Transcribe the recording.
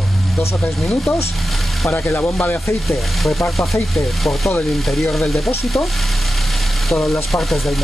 2 o 3 minutos para que la bomba de aceite reparta aceite por todo el interior del depósito, todas las partes del